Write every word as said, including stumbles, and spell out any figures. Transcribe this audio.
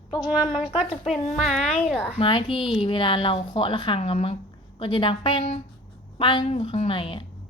ตรงนั้นมันก็จะเป็นไม้เหรอ ไม้ที่เวลาเราเคาะระฆังอะมันก็จะดังแป้ง ปังอยู่ข้างในอะ